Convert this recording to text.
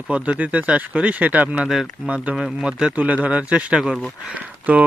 পদ্ধতিতে চাষ করি সেটা আপনাদের মধ্যে তুলে ধরার চেষ্টা করব। তো।